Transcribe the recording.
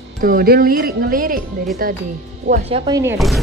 Tuh, dia ngelirik dari tadi. Wah, siapa ini ada?